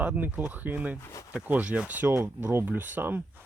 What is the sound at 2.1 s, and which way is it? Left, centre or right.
Speech, right.